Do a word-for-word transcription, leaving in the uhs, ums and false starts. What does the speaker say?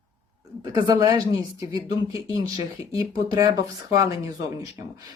Така залежність від думки інших і потреба в схваленні зовнішньому.